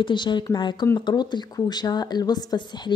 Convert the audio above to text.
نشارك معاكم مقروط الكوشة، الوصفة السحريه.